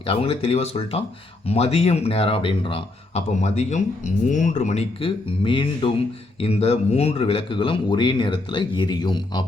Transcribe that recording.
அவங்களே தெளிவாக சொல்லிட்டான், மதியம் நேரம் அப்படின்றான். அப்போ மதியம் 3 மணிக்கு மீண்டும் இந்த 3 விளக்குகளும் ஒரே நேரத்தில் எரியும்.